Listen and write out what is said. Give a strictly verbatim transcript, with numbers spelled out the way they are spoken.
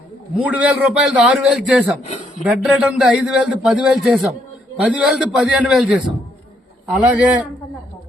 మూడు వేల రూపాయలది ఆరు వేలు చేసాం. బెడ్ రేట్ ఉంది ఐదు వేలది పదివేలు చేసాం. పదివేలది పదిహేను వేలు చేసాం. అలాగే.